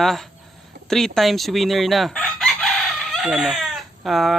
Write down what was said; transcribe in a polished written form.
3 times winner na. Yan, no.